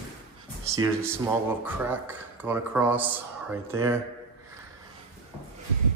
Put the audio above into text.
See, there's a small little crack going across right there.